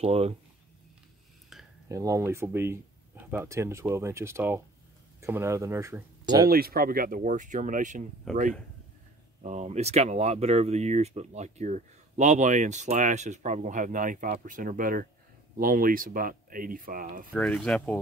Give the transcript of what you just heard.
Plug. And longleaf will be about 10 to 12 inches tall coming out of the nursery. Longleaf's probably got the worst germination rate. It's gotten a lot better over the years, but like your Loblolly and Slash is probably gonna have 95% or better. Longleaf's about 85. Great example.